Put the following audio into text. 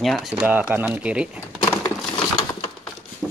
Sudah kanan kiri.